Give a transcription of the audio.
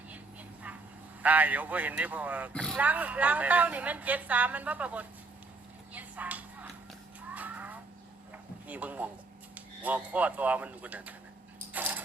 ตายเดี๋ยวบ่เห็นได้เพราะว่า ล้างเต้านี่มัน73มันบ่ประบด นี่เบิ่งหมอง หัวข้อตัวมันกูนั่นน่ะ